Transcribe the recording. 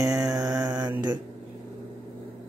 And.